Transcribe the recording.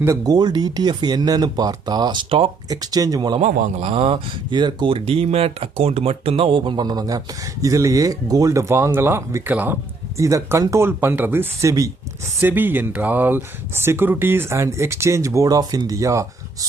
இந்த gold ETF என்னன்னு பார்த்தா ஸ்டாக் எக்ஸ்சேஞ்ச் மூலமாக வாங்கலாம். இதற்கு ஒரு டிமேட் அக்கௌண்ட் மட்டும்தான் ஓப்பன் பண்ணணுங்க. இதிலேயே கோல்டு வாங்கலாம், விற்கலாம். இதை கண்ட்ரோல் பண்ணுறது செபி. செபி என்றால் Securities and Exchange Board of India.